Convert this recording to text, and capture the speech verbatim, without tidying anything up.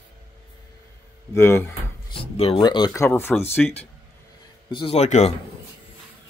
The, the, the cover for the seat. This is like a